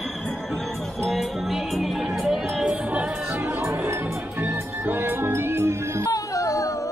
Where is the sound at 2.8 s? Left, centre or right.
Right.